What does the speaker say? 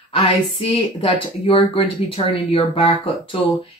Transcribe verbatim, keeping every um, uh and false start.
I see that you're going to be turning your back to